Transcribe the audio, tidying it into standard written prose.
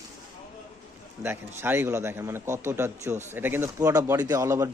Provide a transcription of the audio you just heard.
দেখেন শাড়িগুলো দেখেন, মানে কতটা জোস। এটা কিন্তু পুরোটা বডিতে অল ওভার।